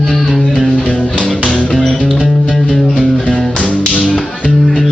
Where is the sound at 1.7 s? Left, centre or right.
Centre.